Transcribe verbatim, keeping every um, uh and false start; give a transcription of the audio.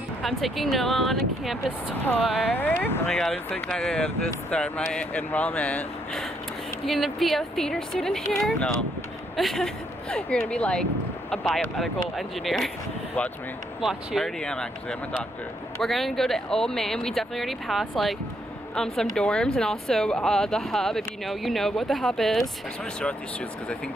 I'm taking Noah on a campus tour. Oh my god, I'm so excited to start my enrollment. You're gonna be a theater student here? No. You're gonna be like a biomedical engineer. Watch me. Watch you. I already am actually. I'm a doctor. We're gonna go to Old Main. We definitely already passed like um, some dorms and also uh, the hub. If you know, you know what the hub is. I just want to show off these shoes because I think